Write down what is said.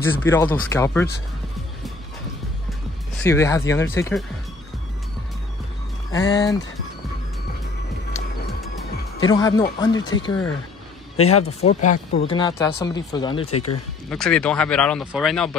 Just beat all those scalpers. See if they have the Undertaker. And they don't have no Undertaker. They have the 4-pack, but we're gonna have to ask somebody for the Undertaker. Looks like they don't have it out on the floor right now, but